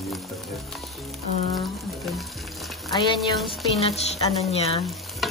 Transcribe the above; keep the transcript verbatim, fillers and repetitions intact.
Ah, okay. Ayan yung spinach, ano niya.